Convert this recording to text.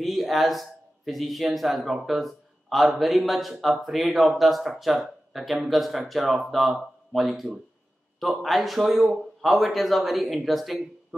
We as physicians, as doctors, are very much afraid of the structure, the chemical structure of the molecule. So I'll show you how it is a very interesting to